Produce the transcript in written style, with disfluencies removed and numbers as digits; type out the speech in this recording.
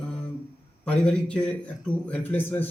পারিবারিক যে একটু হেল্পলেসনেস।